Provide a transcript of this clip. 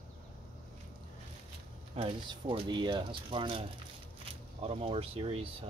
Alright, this is for the Husqvarna Automower series.